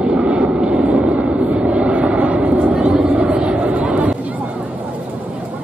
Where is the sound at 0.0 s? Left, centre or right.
Right.